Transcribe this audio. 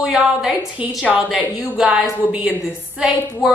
Y'all, they teach y'all that you guys will be in this safe world.